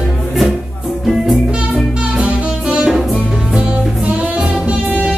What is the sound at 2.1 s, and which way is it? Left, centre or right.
Music, right.